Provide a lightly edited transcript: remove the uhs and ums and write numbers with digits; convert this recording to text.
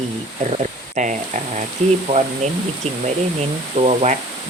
แต่ที่พรเน้นจริงๆ ไม่ได้เน้นตัววัด